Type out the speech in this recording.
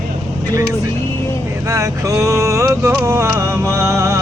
জড়িয়ে রাখো গো।